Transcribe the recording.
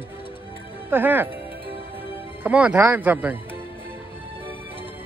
What the heck? Come on, time something.